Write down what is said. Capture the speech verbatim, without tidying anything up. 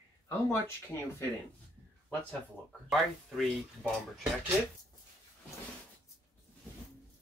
How much can you fit in? Let's have a look. Y three bomber jacket.